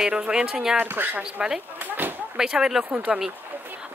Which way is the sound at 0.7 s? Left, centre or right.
Right.